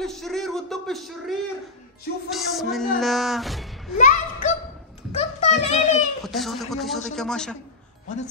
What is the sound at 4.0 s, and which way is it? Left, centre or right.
Speech, left.